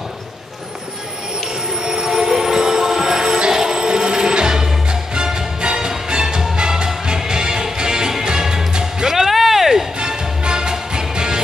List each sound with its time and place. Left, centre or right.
1.7 s train: centre
4.8 s music: right; by 9.8 s centre
9.9 s music: right